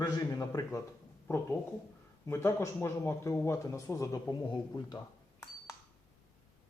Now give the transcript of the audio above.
В режимі, наприклад, протоку, ми також можемо активувати насос за допомогою пульта.